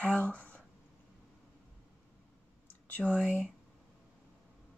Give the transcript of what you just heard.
Health, joy.